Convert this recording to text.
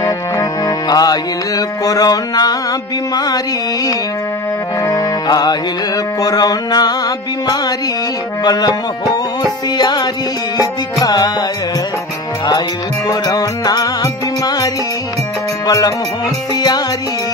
आइल corona बीमारी, आइल corona बीमारी, बलम होशियारी दिखाए। आइल कोरोना बीमारी, बलम होशियारी।